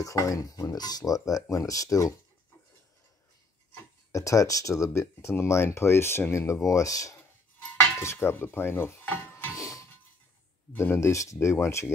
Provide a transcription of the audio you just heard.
Clean when it's like that, when it's still attached to the bit, to the main piece and in the vise to scrub the paint off than it is to do once you get.